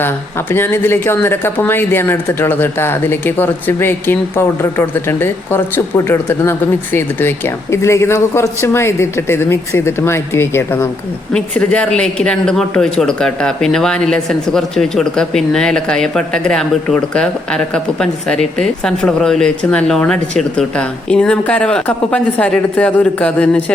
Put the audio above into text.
അപ്പം ഞാൻ ഇതിലേക്ക് 1.5 കപ്പ് മൈദയാണ് എടുത്തിട്ടുള്ളത് കേട്ടോ. അതിലേക്ക് കുറച്ച് ബേക്കിംഗ് പൗഡർ ഇട്ട് കൊടുത്തിട്ടുണ്ട്. കുറച്ച് ഉപ്പ് ഇട്ട് കൊടുത്തിട്ട് നമുക്ക് മിക്സ് ചെയ്തിട്ട് വെക്കാം. ഇതിലേക്ക് നമുക്ക് കുറച്ച് മൈദ ഇട്ടിട്ട് ഇത് മിക്സ് ചെയ്തിട്ട് മാറ്റി വെക്കാം കേട്ടോ. നമുക്ക് മിക്സിയുടെ ജാറിലേക്ക് 2 മുട്ട ഒഴിച്ച് കൊടുക്കാം കേട്ടോ. പിന്നെ വാനില എസൻസ് കുറച്ച് ഒഴിച്ച് കൊടുക്കുക. പിന്നെ ഏലക്കായ, പട്ട, ഗ്രാമ്പ് ഇട്ട് കൊടുക്കുക. അര കപ്പ് പഞ്ചസാര ഇട്ട് സൺഫ്ലവർ ഓയിൽ വെച്ച് നല്ലോണം അടിച്ചെടുത്തു കേട്ടോ. ഇനി നമുക്ക് അര കപ്പ് പഞ്ചസാര എടുത്ത് അത് ഉരുക്കുക. അതിന്